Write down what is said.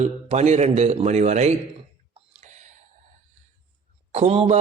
12 மணி வரை. கும்ப